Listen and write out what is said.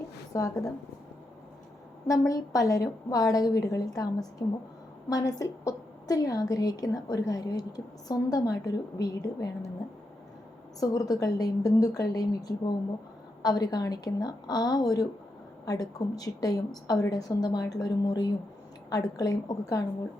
സ്വാഗതം. നമ്മളിൽ പലരും വാടക വീടുകളിൽ താമസിക്കുമ്പോൾ മനസ്സിൽ ഒത്തിരി ആഗ്രഹിക്കുന്ന ഒരു കാര്യമായിരിക്കും സ്വന്തമായിട്ടൊരു വീട് വേണമെന്ന്. സുഹൃത്തുക്കളുടെയും ബന്ധുക്കളുടെയും വീട്ടിൽ പോകുമ്പോൾ അവർ കാണിക്കുന്ന ആ ഒരു അടുക്കും ചിട്ടയും അവരുടെ സ്വന്തമായിട്ടുള്ളൊരു മുറിയും അടുക്കളയും ഒക്കെ കാണുമ്പോൾ.